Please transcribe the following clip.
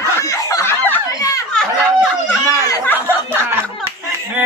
Walang signal, walang signal.